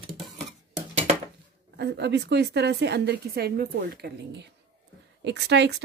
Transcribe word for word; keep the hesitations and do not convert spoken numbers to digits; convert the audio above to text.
अब इसको इस तरह से अंदर की साइड में फोल्ड कर लेंगे। Extra extra.